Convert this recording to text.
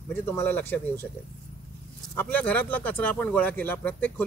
म्हणजे तुम्हाला लक्षात येऊ शकेल. आपल्या घरातला कचरा आपण गोळा केला, प्रत्येक खोली.